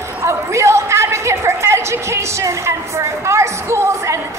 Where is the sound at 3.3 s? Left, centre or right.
Right.